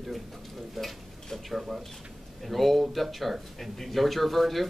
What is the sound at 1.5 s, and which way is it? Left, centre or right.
Speech, centre.